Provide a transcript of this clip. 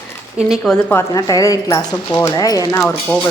இன்றைக்கி வந்து பார்த்திங்கன்னா டைலரிங் கிளாஸும் போகல. ஏன்னா அவர் போகல.